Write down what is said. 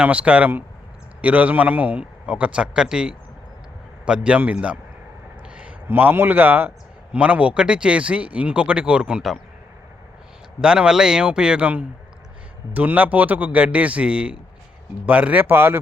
నమస్కారం. ఈరోజు మనము ఒక చక్కటి పద్యం విందాం. మామూలుగా మనం ఒకటి చేసి ఇంకొకటి కోరుకుంటాం. దానివల్ల ఏం ఉపయోగం? దున్నపోతుకు గడ్డేసి బర్రె పాలు.